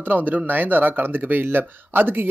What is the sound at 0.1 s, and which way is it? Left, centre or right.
Speech, right.